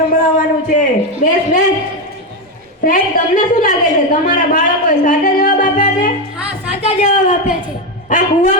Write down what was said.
સંભળાવવાનું છે. બેસ બેસ. સાહેબ, તમને શું લાગે છે, તમારા બાળકોએ સાચા જવાબ આપ્યા છે? હા, સાચા જવાબ આપ્યા છે. આ કુવા.